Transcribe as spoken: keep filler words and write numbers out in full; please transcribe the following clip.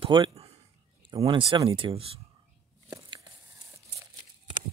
Put the one in seventy-twos.